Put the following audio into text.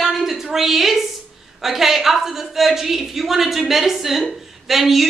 Down into 3 years, okay? After the third year, if you want to do medicine, then you